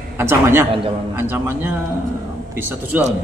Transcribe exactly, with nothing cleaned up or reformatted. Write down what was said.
Ancamannya? Ancamannya. Ancamannya bisa tujuh tahun.